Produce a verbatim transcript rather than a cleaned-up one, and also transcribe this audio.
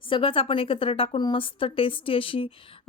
सगळंच आपण एकत्र टाकून मस्त टेस्टी अशी.